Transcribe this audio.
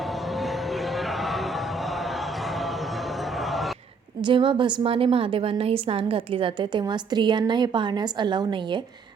जेव्हा भस्माने महादेवांना ही स्नान घातली जाते तेव्हा स्त्रियांना हे पाहण्यास अलाव नाही आहे.